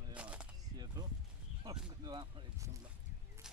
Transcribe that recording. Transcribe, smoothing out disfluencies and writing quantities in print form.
Yavaş. Siyah.